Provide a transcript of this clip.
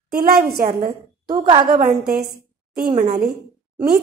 तिला विचारलं, तू का गं भांडतेस? ती म्हणाली, मी.